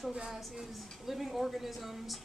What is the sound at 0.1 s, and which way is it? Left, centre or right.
Speech, right.